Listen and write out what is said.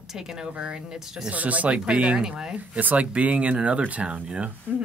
taken over, and it's just sort of like you play there anyway. It's like being in another town, you know?